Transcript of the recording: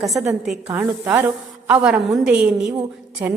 ಕಸದಂತೆ ಕಾಣುತ್ತಾರೋ ಅವರ ಮುಂದೆಯೇ ನೀವು.